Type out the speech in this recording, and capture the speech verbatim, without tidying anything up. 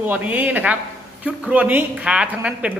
รัวนี้นะครับ ชุดครัวนี้ขาทั้งนั้นเป็น